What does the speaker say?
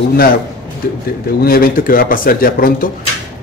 Un evento que va a pasar ya pronto.